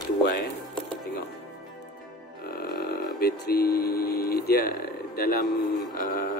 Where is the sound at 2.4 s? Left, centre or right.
Left.